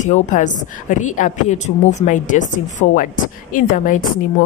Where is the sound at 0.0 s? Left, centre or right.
Left.